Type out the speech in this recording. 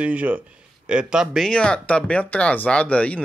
Seja, tá bem atrasada aí, né?